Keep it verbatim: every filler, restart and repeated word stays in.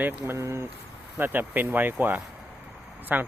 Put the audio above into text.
ล็กมันน่าจะเป็นไวกว่า สร้าง